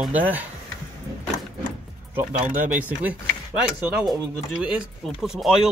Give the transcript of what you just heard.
Down there. Drop down there basically. Right, so now what we're going to do is we'll put some oil.